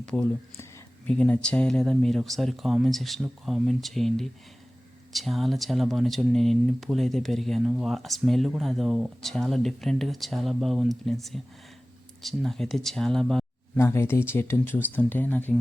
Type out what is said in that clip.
పూలు మీకు నచ్చాయా లేదా మీరు ఒకసారి కామెంట్ సెక్షన్లో కామెంట్ చేయండి. చాలా చాలా బాగున్నాయి చూడండి. నేను ఎన్ని పూలు అయితే పెరిగాను, స్మెల్ కూడా అదో చాలా డిఫరెంట్గా చాలా బాగుంది ఫ్రెండ్స్. నాకైతే చాలా బాగా, నాకైతే ఈ చెట్టును చూస్తుంటే నాకు.